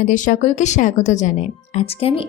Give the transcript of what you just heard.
আপনাদের সকলকে স্বাগত জানাই। আজকে আমি